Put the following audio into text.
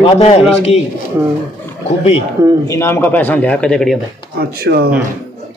बात है इसकी खूबी, इनाम का पैसा लिया कदे कड़िया। अच्छा।